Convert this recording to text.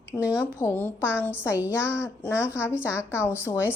เนื้อผงปางไสยญาตินะคะพี่จ๋าเก่าสวย